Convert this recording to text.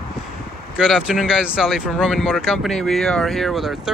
Good afternoon, guys. It's Ali from Roman Motor Company. We are here with our third